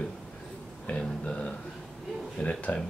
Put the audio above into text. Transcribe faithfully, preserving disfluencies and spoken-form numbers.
And uh, at that time.